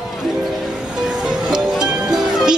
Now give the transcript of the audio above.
Die